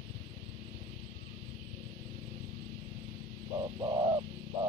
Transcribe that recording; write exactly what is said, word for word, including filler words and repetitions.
(no speech)